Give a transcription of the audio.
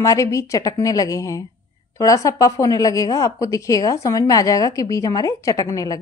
हमारे बीज चटकने लगे हैं, थोड़ा सा पफ होने लगेगा, आपको दिखेगा, समझ में आ जाएगा कि बीज हमारे चटकने लगे।